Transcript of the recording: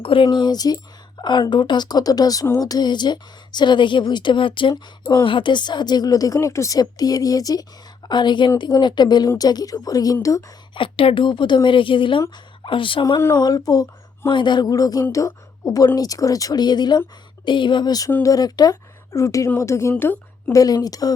করে নিয়েছি। আর ডোটা কতটা স্মুথ হয়েছে সেটা দেখে বুঝতে পারছেন। এবং হাতের সাহায্যে এগুলো দেখুন একটু শেপ দিয়ে দিয়েছি। আর এখানে দেখুন একটা বেলুন চাকির উপরে কিন্তু একটা ডো প্রথমে রেখে দিলাম, আর সামান্য অল্প ময়দার গুঁড়ো কিন্তু উপর নিচ করে ছড়িয়ে দিলাম। এইভাবে সুন্দর একটা রুটির মতো কিন্তু বেলে নিতে হবে।